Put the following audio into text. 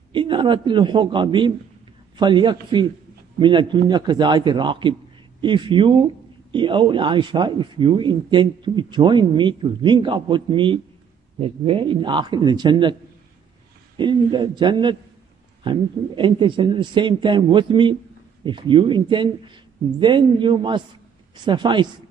In arat al-huqa bi falyakfi min ad-dunya kazayat raqib. If you, O Aisha, if you intend to join me, to link up with me, that way in Akhir, in the Jannat, I'm to enter Jannat at the same time with me. If you intend, then you must suffice.